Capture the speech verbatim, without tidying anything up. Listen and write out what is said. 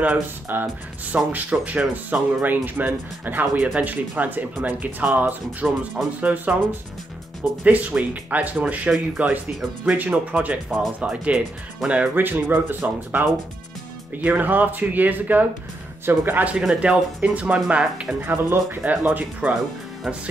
Um, song structure and song arrangement, and how we eventually plan to implement guitars and drums onto those songs. But this week, I actually want to show you guys the original project files that I did when I originally wrote the songs about a year and a half, two years ago. So we're actually going to delve into my Mac and have a look at Logic Pro and see